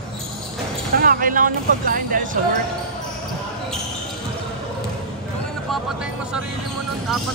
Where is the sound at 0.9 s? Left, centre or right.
Right.